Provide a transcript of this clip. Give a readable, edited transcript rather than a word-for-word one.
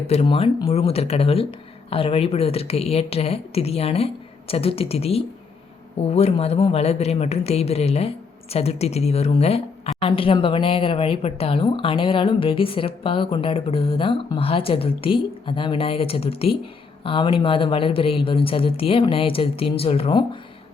பெருமான் முழுமுதற் கடவுள். அவரை வழிபடுவதற்கு ஏற்ற திதியான சதுர்த்தி திதி. ஒவ்வொரு மாதமும் வளர்பிறை மற்றும் தேய்பிறையில் சதுர்த்தி திதி வருங்க. அன்று நம்ம விநாயகரை வழிபட்டாலும் அனைவராலும் வெகு சிறப்பாக கொண்டாடப்படுவது தான் மகா சதுர்த்தி. அதான் விநாயகர் சதுர்த்தி. ஆவணி மாதம் வளர்பிறையில் வரும் சதுர்த்தியை விநாயகர் சதுர்த்தின்னு சொல்கிறோம்.